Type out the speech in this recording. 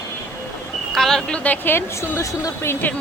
কালারগুলো দেখেন, সুন্দর সুন্দর প্রিন্টের।